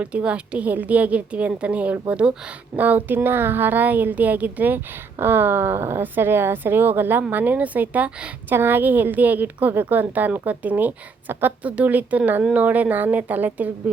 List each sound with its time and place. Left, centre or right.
0.0 s a woman's voice: centre
8.4 s a woman's voice: right
11.6 s a woman's voice: centre